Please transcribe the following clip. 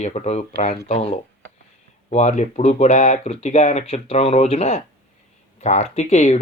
1 ప్రాంతంలో. వాళ్ళు ఎప్పుడూ కూడా కృత్తికా నక్షత్రం రోజున కార్తికేయుడు.